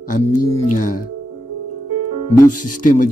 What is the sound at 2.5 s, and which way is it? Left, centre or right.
Speech, centre.